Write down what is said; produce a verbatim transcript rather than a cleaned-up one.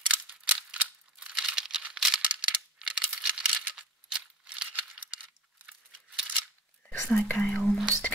Looks like I almost